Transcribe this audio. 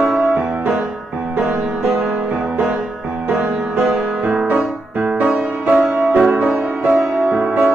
(no speech)